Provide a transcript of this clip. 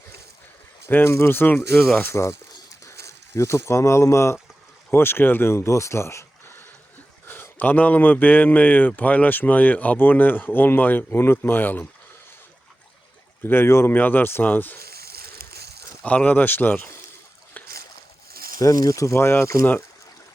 Ben Dursun Özarslan. YouTube kanalıma hoş geldiniz dostlar. Kanalımı beğenmeyi, paylaşmayı, abone olmayı unutmayalım. Bir de yorum yazarsanız. Arkadaşlar, ben YouTube hayatına